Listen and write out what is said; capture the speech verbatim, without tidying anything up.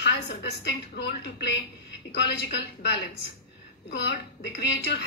Has a distinct role to play ecological balance. God, the creator.